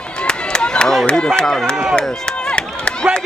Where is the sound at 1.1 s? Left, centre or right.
Centre.